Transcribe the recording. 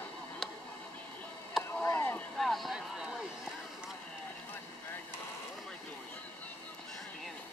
What am I doing? Standing.